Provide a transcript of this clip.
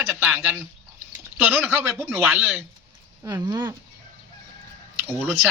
จะต่างกัน ตัวนู้นเข้าไปปุ๊บหวานเลย อร่อยมาก โอ้รสชาติ